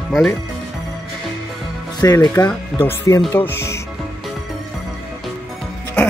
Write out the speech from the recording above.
¿Vale? CLK 200.